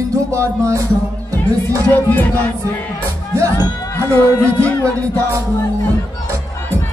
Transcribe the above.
To bad mind talk, message up here can say. Yeah, I know everything we glitter gold.